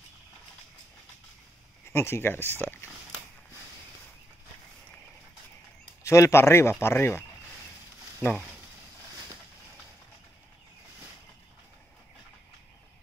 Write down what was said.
You got it stuck. Suele para arriba, para arriba. No.